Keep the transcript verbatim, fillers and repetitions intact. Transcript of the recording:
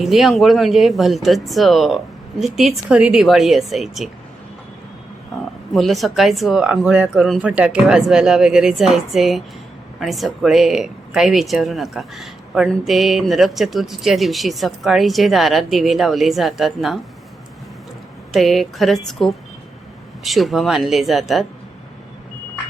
पहिली आंघोळ म्हणजे भलतंच, म्हणजे तीच खरी दिवाळी असायची. मुलं सकाळीच आंघोळ्या करून फटाके वाजवायला वगैरे जायचे आणि सगळे, काही विचारू नका. पण ते नरक चतुर्थीच्या दिवशी सकाळी जे दारात दिवे लावले जातात ना, ते खरंच खूप शुभ मानले जातात.